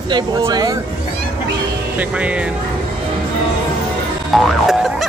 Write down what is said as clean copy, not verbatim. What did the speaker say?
Hey boy. Shake my hand.